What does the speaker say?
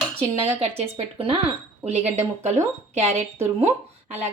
చిన్నగా కట్ చేసి పెట్టుకున్న ఉల్లిగడ్డ ముక్కలు, క్యారెట్ తురుము, అలాగే.